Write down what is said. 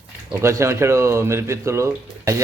ఒక చెంచాడు మిరపిత్తులు.